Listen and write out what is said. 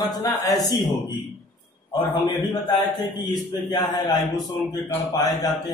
संरचना ऐसी होगी। और हम ये भी बताए थे कि इस पे क्या है, राइबोसोम के कण पाए जाते।